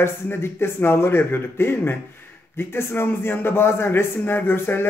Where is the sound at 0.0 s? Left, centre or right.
Left.